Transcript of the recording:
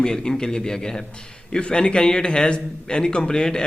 इनके लिए दिया गया है। If any candidate has any complaint।